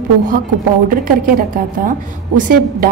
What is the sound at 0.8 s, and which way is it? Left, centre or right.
A woman's voice, right.